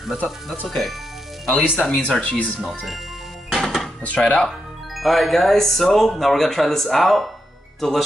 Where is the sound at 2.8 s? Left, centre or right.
Centre.